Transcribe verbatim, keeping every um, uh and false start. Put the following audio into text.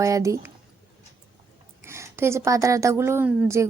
দিই। তো এই যে পাতা টাতাগুলো যে।